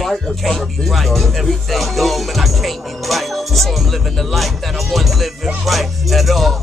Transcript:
Can't be right. Everything dog, man, I can't be right. So I'm living the life that I wasn't living right at all.